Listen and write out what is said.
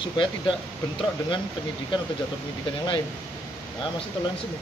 Supaya tidak bentrok dengan penyidikan atau jadwal penyidikan yang lain. Nah, masih toleransi.